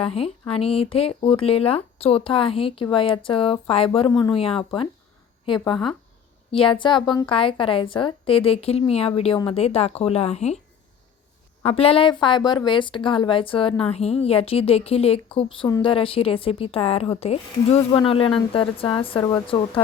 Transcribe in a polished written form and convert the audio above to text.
आहे आणि इथे उरलेला चोथा आहे किंवा याचं फायबर म्हणूया आपण. हे पहा, याचं आपण काय करायचं ते देखील मी या व्हिडिओमध्ये दाखवलं आहे. आपल्याला हे फायबर वेस्ट घालवायचं नाही, याची देखील एक खूप सुंदर अशी रेसिपी तयार होते. ज्यूस बनवल्यानंतरचा सर्व चोथा.